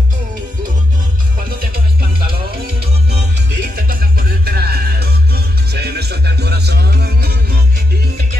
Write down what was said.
Cuando te pones pantalón y te toca por detrás, se me suelta el corazón y te